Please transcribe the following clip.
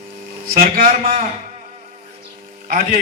સરકારમાં આજે.